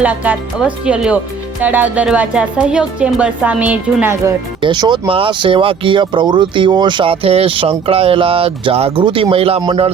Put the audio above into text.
મુલાકાત અવશ્ય લ્યો. તળાવ દરવાજા, સહયોગ ચેમ્બર સામે, જુનાગઢ. કેશોદમાં સેવાકીય પ્રવૃત્તિઓ સાથે સંકળાયેલા જાગૃતિ મહિલા મંડળ.